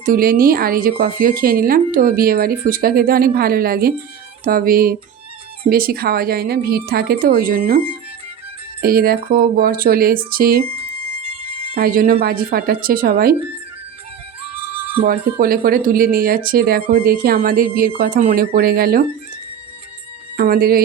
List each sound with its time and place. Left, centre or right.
0.0 s speech: right
8.8 s speech: right
11.7 s speech: right
15.0 s speech: right
20.3 s speech: right